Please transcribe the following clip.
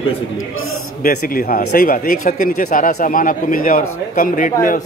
Basically हाँ, सही बात है। एक छत के नीचे सारा सामान आपको मिल जाए और कम रेट में।